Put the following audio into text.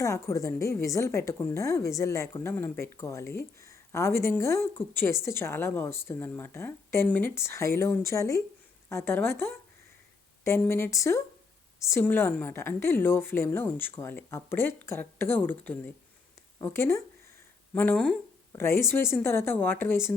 రాకూడదండి, whistle పెట్టకుండా, whistle లేకుండా మనం పెట్టుకోవాలి. ఆ విధంగా కుక్ చేస్తే చాలా బాగా వస్తుందన్నమాట. 10 మినిట్స్ హైలో ఉంచాలి. ఆ తర్వాత 10 మినిట్స్ సిమ్లో అనమాట, అంటే లో ఫ్లేమ్లో ఉంచుకోవాలి. అప్పుడే కరెక్ట్గా ఉడుకుతుంది. ఓకేనా? మనం రైస్ వేసిన తర్వాత వాటర్ వేసిన